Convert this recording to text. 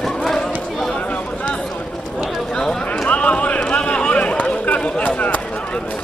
Hlava hore, hlava hore, ukazujte sa.